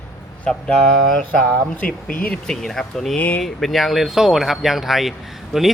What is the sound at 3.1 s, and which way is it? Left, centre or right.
Speech, centre.